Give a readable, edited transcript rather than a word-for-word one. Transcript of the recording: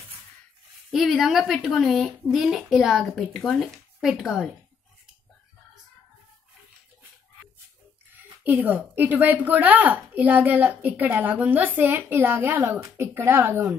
ఈ విధంగా పెట్టుకొని దీన్ని ఇలాగ పెట్టుకోవాలి. ఇదిగో ఇటువైపు కూడా ఇలాగే ఇక్కడ ఎలాగుందో సేమ్ ఇలాగే అలాగ ఇక్కడ అలాగే ఉంది.